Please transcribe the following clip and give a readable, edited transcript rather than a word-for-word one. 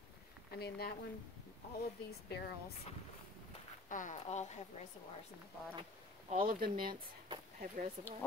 I mean, that one, all of these barrels all have reservoirs in the bottom. All of the mints have reservoirs.